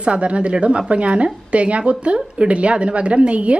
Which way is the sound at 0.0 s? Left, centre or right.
Right.